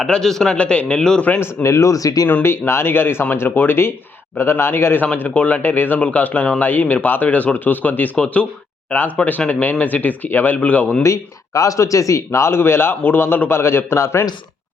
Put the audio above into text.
Address చూసుకున్నట్లయితే Nellore friends. Nellore city నుండి నాని గారికి సంబంధించిన కోడిది. బ్రదర్ నాని గారికి సంబంధించిన కోళ్ళు అంటే రీజనబుల్ కాస్ట్లోనే ఉన్నాయి. మీరు పాత వీడియోస్ కూడా చూసుకొని తీసుకోవచ్చు. ట్రాన్స్పోర్టేషన్ అనేది మెయిన్ మెయిన్ సిటీస్కి అవైలబుల్గా ఉంది. కాస్ట్ వచ్చేసి 4,300 రూపాయలుగా చెప్తున్నారు ఫ్రెండ్స్.